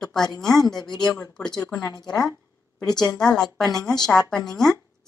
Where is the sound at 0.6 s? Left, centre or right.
Left.